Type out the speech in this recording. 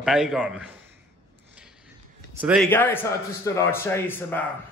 Baygon. So there you go. So I just thought I'd show you some